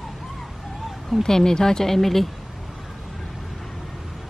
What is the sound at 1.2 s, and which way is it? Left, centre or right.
Speech, centre.